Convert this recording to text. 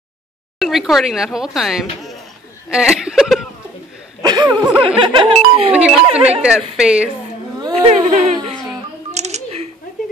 Recording that whole time. He wants to make that face.